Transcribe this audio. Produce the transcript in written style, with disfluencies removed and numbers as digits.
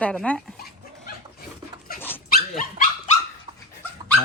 ആയിരുന്നേ.